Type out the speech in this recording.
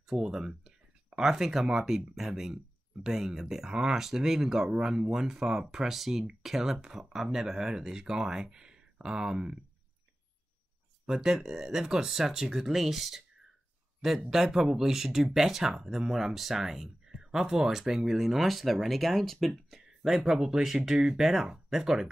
For them. I think I might be being a bit harsh. They've even got Run One for Prasid Kelip. I've never heard of this guy. But they've got such a good list that they probably should do better than what I'm saying. I thought I was being really nice to the Renegades, but they probably should do better. They've got a